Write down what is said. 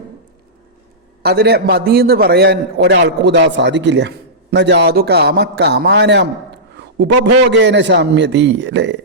അതിനെ മതിയെന്ന് പറയാൻ ഒരാൾക്കും ഇതാ സാധിക്കില്ല. ന ജാതു കാമ കാമാനാം ഉപഭോഗേന ശാമ്യതി, അല്ലേ?